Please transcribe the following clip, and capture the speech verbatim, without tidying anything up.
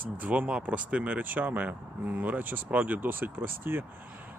Двома простими речами. М, Речі справді досить прості.